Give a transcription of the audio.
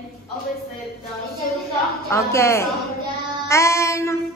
Opposite the shoe shop. Okay. And.